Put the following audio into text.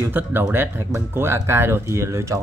Yêu thích đầu đét hoặc băng cối Akai rồi thì lựa chọn.